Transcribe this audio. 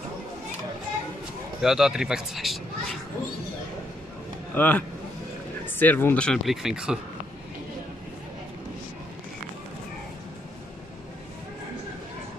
Ja, da treibe ich zu fest. Ah, sehr wunderschöner Blickwinkel.